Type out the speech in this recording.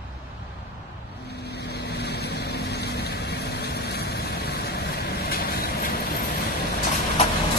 (no speech)